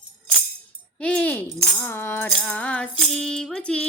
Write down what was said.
હે મારા શિવજી.